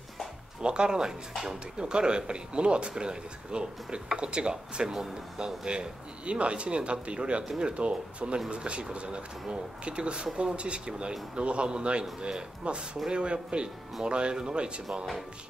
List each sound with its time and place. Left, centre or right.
0.6 s speech: right
1.8 s speech: right
7.7 s speech: right